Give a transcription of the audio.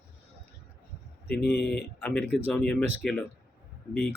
त्यांनी अमेरिकेत जाऊन MS केलं, BE.